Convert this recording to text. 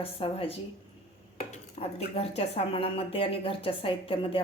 रस्सा भाजी अगदी घरच्या सामानामध्ये आणि घरच्या साहित्यामध्ये.